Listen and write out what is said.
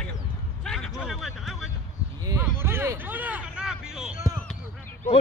Bien, bien. ¡Rápido!